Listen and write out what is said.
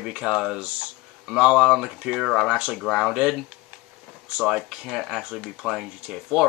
Because I'm not allowed on the computer. I'm actually grounded, so I can't actually be playing GTA 4.